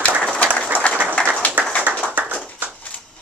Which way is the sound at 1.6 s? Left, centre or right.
Right.